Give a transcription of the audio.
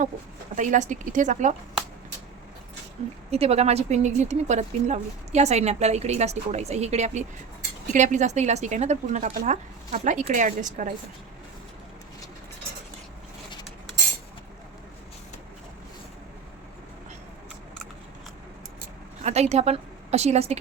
नको. आता इलास्टिक इथेच आपलं, इथे बघा माझी पिन निघली होती, मी परत पिन लावली. या साईडने आपल्याला इकडे इलास्टिक ओढायचं आहे. इकडे आपली जास्त इलास्टिक आहे ना, तर पूर्ण कापड हा आपला इकडे ॲडजस्ट करायचा आहे. आता इथे आपण अशी इलास्टिक.